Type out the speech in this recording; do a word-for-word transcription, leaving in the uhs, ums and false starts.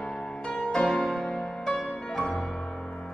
(no speech)